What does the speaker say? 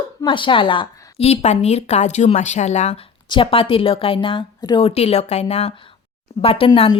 మసాలా. ఈ పన్నీర్ కాజు masala చపాతీలోకైనా, రోటీలోకైనా, butter non.